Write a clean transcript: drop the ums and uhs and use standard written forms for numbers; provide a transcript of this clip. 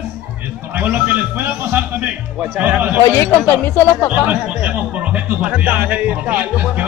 Es correcto. Por lo que les pueda pasar también. Oye, con permiso de los papás. No respondemos por objetos olvidados ni por dientes que